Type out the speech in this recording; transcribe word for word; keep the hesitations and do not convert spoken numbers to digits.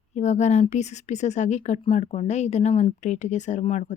ಇವಾಗ ನಾನು pieces pieces ಆಗಿ ಕಟ್ ಮಾಡಿಕೊಂಡೆ. ಇದನ್ನು ಒಂದು ಪ್ಲೇಟಿಗೆ ಸರ್ವ್ ಮಾಡ್ಕೊ.